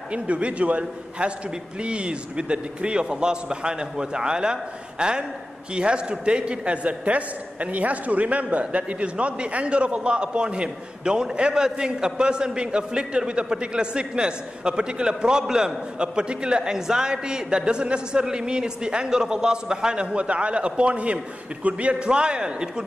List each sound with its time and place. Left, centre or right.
0.1 s a man's voice: right